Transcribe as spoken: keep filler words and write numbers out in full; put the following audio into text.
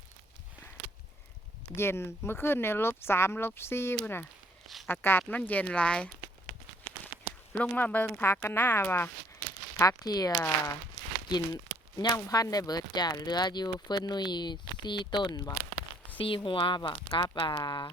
เย็นเมื่อคืนเนี่ยลบสามลบสี่พุ่นน่ะ อากาศมันเย็นหลาย ลงมาเบิงผักกันหน้าว่า ผักที่เอ่อกินยังพันได้เบิดจ้ะเหลืออยู่เฟิร์นนุยสี่ต้นบ่ สี่หัวบ่กับอ่า